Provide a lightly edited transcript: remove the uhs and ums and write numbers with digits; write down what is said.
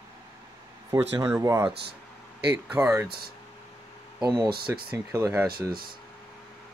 1400 watts, 8 cards, almost 16 kilohashes.